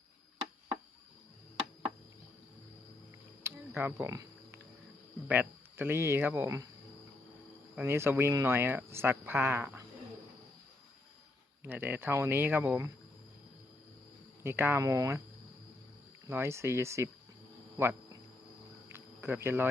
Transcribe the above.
ครับผม แบตเตอรี่ครับผม วันนี้สวิงหน่อยซักผ้า เนี่ยแต่เท่านี้ครับผม นี่9 โมงนะ140 วัตต์ เกือบจะ